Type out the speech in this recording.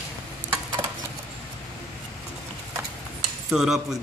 Fill it up with